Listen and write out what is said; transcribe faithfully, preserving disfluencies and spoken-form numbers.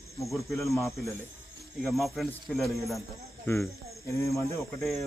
ముగ్గురు పిల్లలు మా పిల్లలే, ఇక మా ఫ్రెండ్స్ పిల్లలు వీళ్ళంతా ఎనిమిది మంది ఒకటే.